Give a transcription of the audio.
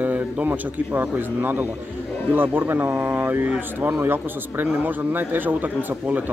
Domaća ekipa jako iznenadila. Bila je borbena i stvarno jako su spremni, možda najteža utakmica poleta.